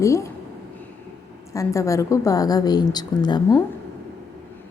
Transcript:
అంతవరకు బాగా వేయించుకుందాము.